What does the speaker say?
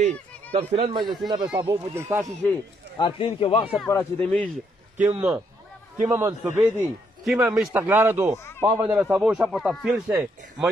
تفصیلاً مجلسینا به سبو په جلسه شي ارتین کې وخت پر چې د میژ کیمه منصوبې دي، کیمه میش تګلاره دو پاو باندې به سبو شه په تفصیل شي.